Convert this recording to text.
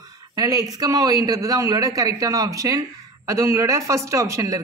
அதனால் X comma ஒய்ன்றது தான் உங்களோட கரெக்டான ஆப்ஷன். அது உங்களோட ஃபர்ஸ்ட் ஆப்ஷனில்.